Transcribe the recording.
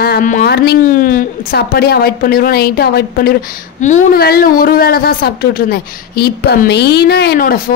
Morning சாப்பாடே avoid பண்ணிடுவேன், night avoid பண்ணிடுவேன். 3 வேளையில் ஒரு வேளை தான் சாப்பிட்டுட்டு இருந்தேன். இப்போ மெயினாக என்னோடய.